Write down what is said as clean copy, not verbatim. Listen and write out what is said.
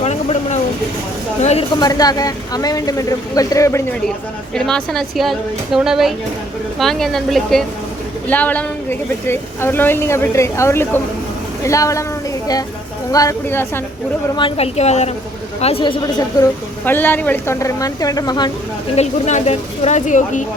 வழங்கப்படும் உணவும் நோய் எதிர்க்கும் மருந்தாக அமைய வேண்டும் என்றும் உங்கள் திருவிழை வேண்டுகிறோம். என்னுடைய மாசனாசியால் இந்த உணவை வாங்கிய நண்பர்களுக்கு எல்லா வளமும் கிடைக்கப்பெற்று அவர்கள் நோயில் நீங்க பெற்று அவர்களுக்கும் எல்லா வளமும் இருக்க ஓங்காரக்குடிலாசான் குரு பெருமான் கலிக்கவாதாரம் ஆசிவசப்பட்ட சத்குரு வள்ளலாரி வழித்தோன்றர் மனத்தை வென்ற மகான் எங்கள் குருநாதர் சிவராஜ யோகி.